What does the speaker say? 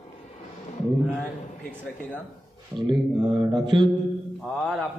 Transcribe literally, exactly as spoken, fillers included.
And fix रखिएगा। Rolling and action. और आप।